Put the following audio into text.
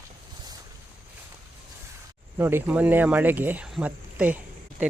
ನೋಡಿ, ಮೊನ್ನೆಯ ಮಳೆಗೆ ಮತ್ತೆ ಮತ್ತೆ.